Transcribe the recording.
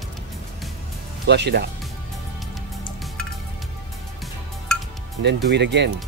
Flush it out. And then do it again.